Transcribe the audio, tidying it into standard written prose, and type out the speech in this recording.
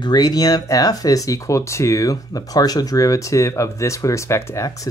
Gradient of f is equal to the partial derivative of this with respect to x.